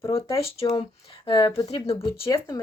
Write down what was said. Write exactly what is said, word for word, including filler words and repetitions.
Про те, що е, потрібно бути чесними.